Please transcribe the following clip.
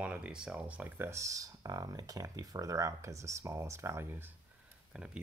One of these cells like this. It can't be further out because the smallest value is going to be